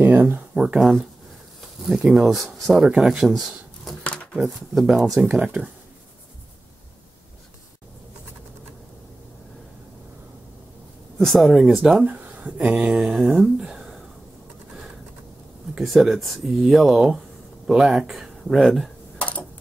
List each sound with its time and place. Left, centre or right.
0.0 s a sound: right
0.6 s speech: centre
2.9 s speech: centre
3.2 s speech: centre
4.0 s a sound: centre
4.4 s speech: centre
5.4 s speech: right
11.1 s speech: centre
12.0 s speech: right; by 13.8 s centre
15.8 s speech: centre
19.1 s a sound: left